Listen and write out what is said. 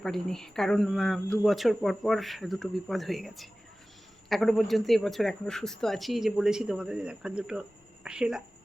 পারিনি, কারণ 2 বছর পর পর দুটো বিপদ হয়ে গেছে। এখনও পর্যন্ত এবছর এখনও সুস্থ আছি, যে বলেছি তোমাদের, দেখো দুটো সেলা।